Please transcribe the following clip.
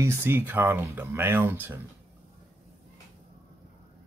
DC called him the Mountain.